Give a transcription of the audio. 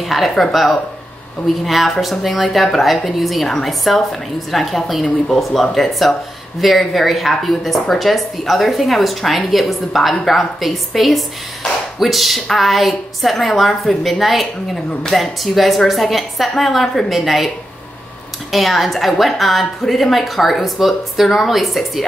Had it for about a week and a half or something like that, but I've been using it on myself and I used it on Kathleen and we both loved it. So very, very happy with this purchase. The other thing I was trying to get was the Bobbi Brown Face Base, which I set my alarm for midnight. I'm gonna vent to you guys for a second. Set my alarm for midnight and I went on, put it in my cart. It was, they're normally $60.